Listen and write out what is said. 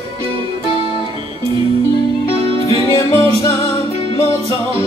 Gdy nie można mocą.